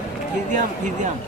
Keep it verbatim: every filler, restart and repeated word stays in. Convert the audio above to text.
Friesian, Friesian.